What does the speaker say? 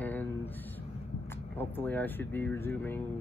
And hopefully I should be resuming